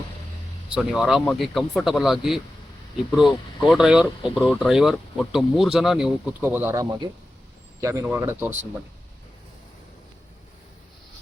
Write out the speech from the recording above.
So ನೀವು ಆರಾಮಾಗಿ comfortable ಆಗಿ ಇಬ್ಬರು ಕೋ ಡ್ರೈವರ್, ಒಬ್ಬರು ಡ್ರೈವರ್, ಒಟ್ಟು ಮೂರು ಜನ ನೀವು ಕುತ್ಕೋಬೋದು ಆರಾಮಾಗಿ. ಕ್ಯಾಬಿನ್ ಒಳಗಡೆ ತೋರಿಸ್ತೀನಿ ಬನ್ನಿ.